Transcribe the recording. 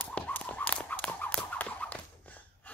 (no speech)